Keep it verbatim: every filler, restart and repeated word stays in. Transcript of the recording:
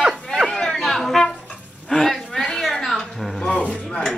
Ready or no? You guys ready or no? Oh, what's the matter?